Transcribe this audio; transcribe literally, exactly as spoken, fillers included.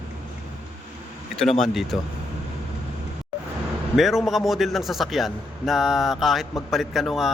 Ito naman dito. Merong mga model ng sasakyan na kahit magpalit ka ng